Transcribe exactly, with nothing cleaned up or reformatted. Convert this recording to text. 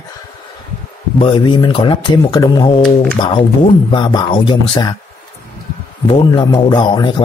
Bởi vì mình có lắp thêm một cái đồng hồ báo vôn và báo dòng sạc. Vôn là màu đỏ này các bạn.